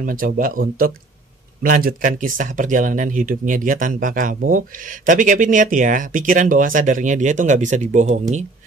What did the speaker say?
Mencoba untuk melanjutkan kisah perjalanan hidupnya dia tanpa kamu. Tapi Kevin lihat ya, pikiran bawah sadarnya dia itu nggak bisa dibohongi.